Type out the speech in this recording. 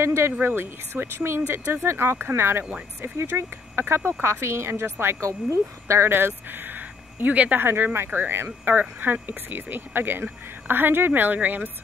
Extended release, which means it doesn't all come out at once. If you drink a cup of coffee and just like go, woof, there it is, you get the 100 microgram, or excuse me, again, 100 milligrams.